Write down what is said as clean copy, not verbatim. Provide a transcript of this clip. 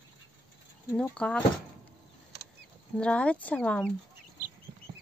Ну как? Нравится вам?